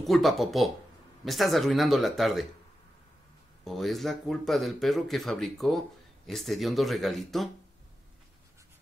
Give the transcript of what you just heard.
Culpa, Popó. Me estás arruinando la tarde. ¿O es la culpa del perro que fabricó este hediondo regalito?